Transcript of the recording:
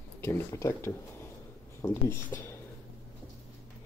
Came to protect her from the beast.